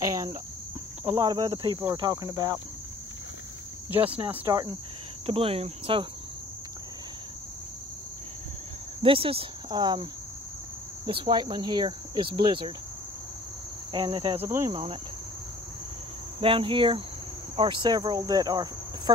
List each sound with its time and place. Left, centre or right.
0.0 s cricket: centre
1.1 s speech: centre
4.3 s speech: centre
5.2 s cricket: centre
9.0 s speech: centre
11.1 s speech: centre
13.9 s cricket: centre
14.4 s speech: centre
16.3 s speech: centre